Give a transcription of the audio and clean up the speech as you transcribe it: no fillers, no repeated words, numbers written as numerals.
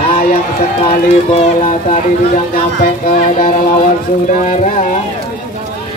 Sayang sekali bola tadi tidak nyampe ke daerah lawan saudara.